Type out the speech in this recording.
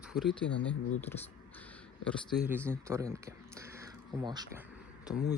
Хворіти, і на них будуть рости різні тваринки, комашки. Тому